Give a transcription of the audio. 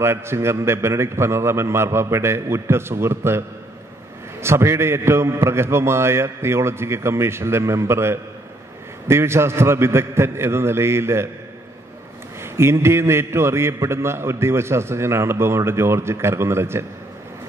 റാറ്റ്സിംഗറിന്റെ Benedict 16 മാർപ്പാപ്പയുടെ ഉറ്റ സുഹൃത്ത്, സഭയുടെ ഏറ്റവും പ്രഗത്ഭമായ തിയോളജിക്കൽ കമ്മീഷനിലെ മെമ്പർ, ദൈവശാസ്ത്ര വിദഗ്ധൻ എന്ന നിലയിൽ ഇന്ത്യയിൽ നിന്ന് ഏറ്റവും അറിയപ്പെടുന്ന ഒരു ദൈവശാസ്ത്രജ്ഞനാണ് ബഹുമാനപ്പെട്ട ജോർജ് കാരക്കുന്നേലച്ചൻ.